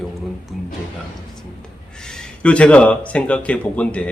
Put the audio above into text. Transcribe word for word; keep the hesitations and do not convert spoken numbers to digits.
경우는 문제가 있습니다. 요 제가 생각해 보건대.